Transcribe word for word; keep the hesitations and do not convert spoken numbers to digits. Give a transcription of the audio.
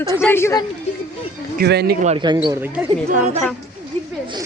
Özel güvenlik bizi Güvenlik var kanka orada, gitmeyelim. Tamam tamam.